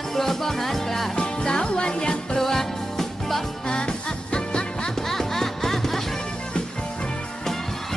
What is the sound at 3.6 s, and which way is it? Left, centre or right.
Music, left.